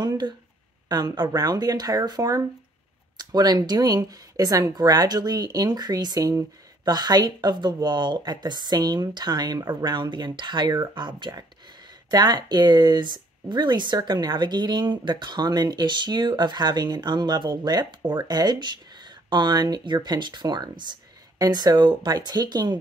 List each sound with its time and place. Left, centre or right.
0.8 s speech: right